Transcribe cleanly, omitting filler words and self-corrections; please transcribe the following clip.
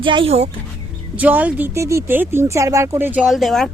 যাই হোক, জল দিতে দিতে 3-4 বার করে জল দেওয়ার।